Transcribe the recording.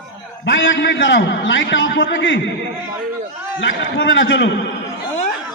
ভাই, এক মিনিট দাঁড়াও, লাইটটা অফ করবে কি? লাইট অফ হবে না, চলো।